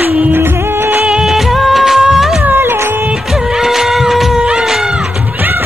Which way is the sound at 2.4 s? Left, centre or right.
Right.